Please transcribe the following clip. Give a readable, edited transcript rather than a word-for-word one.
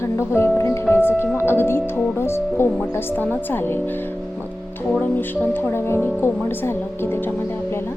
थंड होईपर्यंत ठेवायचं किंवा अगदी थोडं कोमट असताना चालेल. मग थोडं मिश्रण थोड्या वेळाने कोमट झालं की त्याच्यामध्ये आपल्याला.